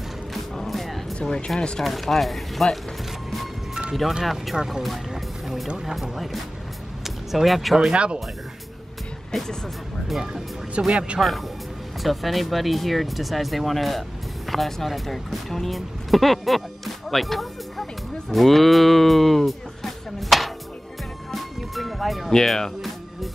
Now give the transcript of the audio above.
Oh man. So we're trying to start a fire, but we don't have charcoal lighter, and we don't have a lighter. So we have charcoal. Well, we have a lighter. It just doesn't work. Yeah. So we have charcoal. So if anybody here decides they want to let us know that they're a Kryptonian. Like, Who else is coming? Who's woo. Just text them and say, hey, if you're gonna come, can you bring a lighter? Yeah. Who's